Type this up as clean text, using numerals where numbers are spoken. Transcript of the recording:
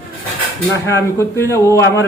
না, হ্যাঁ, আমি করতেই না, ও আমার।